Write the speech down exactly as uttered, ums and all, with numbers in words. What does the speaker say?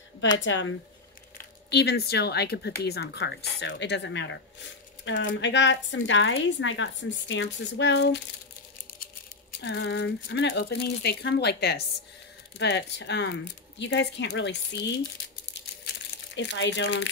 But, um, even still, I could put these on cards, so it doesn't matter. Um, I got some dies and I got some stamps as well. Um, I'm gonna open these. They come like this, but, um, you guys can't really see if I don't.